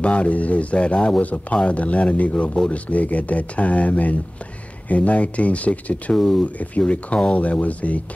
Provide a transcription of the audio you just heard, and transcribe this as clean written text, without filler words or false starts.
About it is that I was a part of the Atlanta Negro Voters League at that time, and in 1962, if you recall, there was the